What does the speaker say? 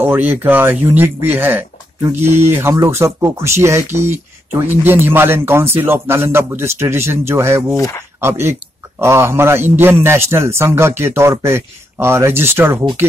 और एक यूनिक भी है, क्योंकि हम लोग सबको खुशी है कि जो Indian Himalayan Council of Nalanda Buddhist Tradition जो है वो अब एक हमारा इंडियन नेशनल संघ के तौर पे रजिस्टर्ड होके।